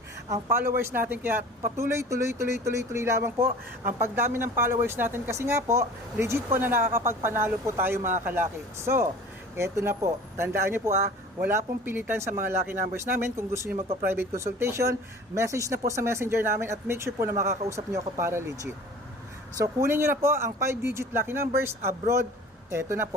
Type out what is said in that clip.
Ang followers natin, kaya patuloy, tuloy, tuloy, tuloy, tuloy lamang po ang pagdami ng followers natin kasi nga po, legit po na nakakapagpanalo po tayo, mga kalaki. So, eto na po. Tandaan niyo po ah, wala pong pilitan sa mga lucky numbers namin. Kung gusto niyo magpa-private consultation, message na po sa messenger namin at make sure po na makakausap niyo ako para legit. So, kunin niyo na po ang 5-digit lucky numbers abroad. Eto na po.